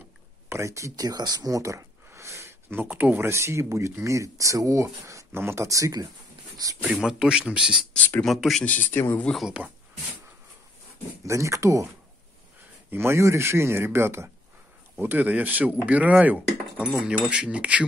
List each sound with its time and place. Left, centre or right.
0.5 s speech: right
1.0 s speech: right
1.6 s a sound: right
2.7 s a man's voice: right
3.2 s speech: right
5.3 s speech: right
7.0 s a man's voice: centre
8.3 s speech: centre
8.6 s speech: left
9.6 s speech: right
11.2 s speech: right
12.9 s a man's voice: right
15.0 s a man's voice: right